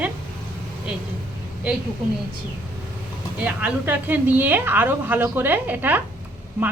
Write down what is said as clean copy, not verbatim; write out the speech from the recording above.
এই যে এইটুকু নিয়েছি। এই আলুটাকে নিয়ে আরও ভালো করে এটা।